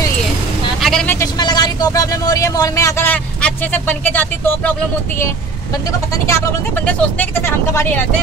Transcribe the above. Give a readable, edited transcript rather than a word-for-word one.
अगर मैं चश्मा लगा रही तो प्रॉब्लम हो रही है मॉल में, अगर अच्छे से बन के जाती तो प्रॉब्लम होती है। बंदे को पता नहीं क्या प्रॉब्लम है, बंदे सोचते हैं कि जैसे हम कबाड़ी रहते हैं।